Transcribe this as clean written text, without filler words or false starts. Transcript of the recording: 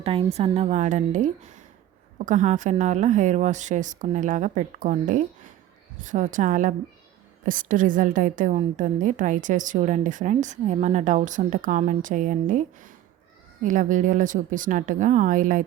Times అన్న వాడండి. ఒక హాఫ్ అన్ అవర్లో హెయిర్ వాష్ చేసుకునేలాగా పెట్టుకోండి. సో చాలా బెస్ట్ రిజల్ట్ అయితే ఉంటుంది. ట్రై చేసి చూడండి ఫ్రెండ్స్. ఏమన్నా డౌట్స్ ఉంటే కామెంట్ చేయండి. ఇలా వీడియోలో చూపించినట్టుగా ఆయిల్ అయితే.